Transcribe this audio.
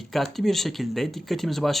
Dikkatli bir şekilde dikkatimizi başka